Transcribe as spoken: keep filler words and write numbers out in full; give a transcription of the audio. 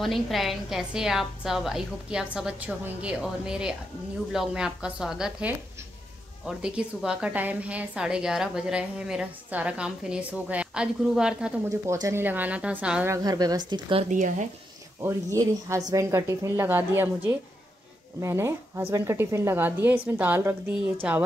Morning friend, कैसे हैं आप सब? I hope कि आप सब अच्छे होंगे और मेरे न्यू ब्लॉग में आपका स्वागत है। और देखिए सुबह का टाइम है, साढ़े ग्यारह बज रहे हैं। मेरा सारा काम फिनिश हो गया। आज गुरुवार था तो मुझे पोछा नहीं लगाना था, सारा घर व्यवस्थित कर दिया है। और ये हस्बैंड का टिफ़िन लगा दिया मुझे, मैंने हस्बैंड का टिफ़िन लगा दिया। इसमें दाल रख दी, ये चावल।